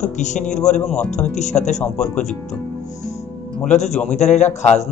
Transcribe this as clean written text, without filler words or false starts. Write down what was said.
কৃষি নির্ভর এবং অর্থনীতির সাথে সম্পর্কযুক্ত। মূলত জমিদারেরা খাজনা।